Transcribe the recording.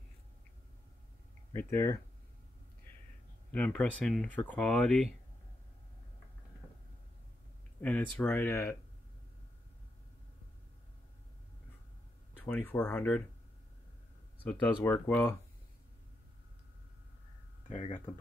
Right there. And I'm pressing for quality, and it's right at 2400. So it does work well. There, I got the